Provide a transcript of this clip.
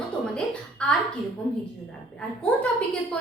তোমাদের আর কীরকম ভিডিও লাগবে আর কোন টপিকের।